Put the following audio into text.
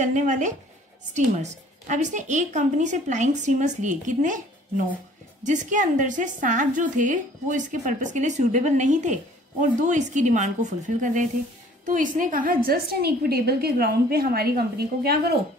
चलने वाले स्टीमर्स। अब इसने एक कंपनी से प्लाइंग स्टीमर्स लिए, कितने? 9, जिसके अंदर से 7 जो थे वो इसके पर्पस के लिए सूटेबल नहीं थे और 2 इसकी डिमांड को फुलफिल कर रहे थे। तो इसने कहा just and equitable के ग्राउंड पे हमारी कंपनी को क्या करो?